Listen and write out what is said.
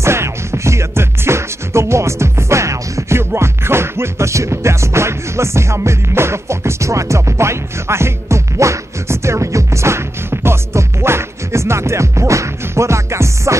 Sound, here to teach the lost and found. Here I come with the shit that's right. Let's see how many motherfuckers try to bite. I hate the white stereotype. Us the black is not that bright, but I got sight.